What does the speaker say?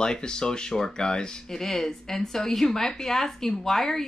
Life is so short, guys. It is. And so you might be asking, why are you